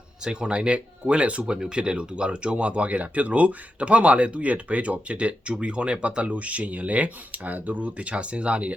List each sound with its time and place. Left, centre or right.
0.3 s speech: right
1.5 s speech: right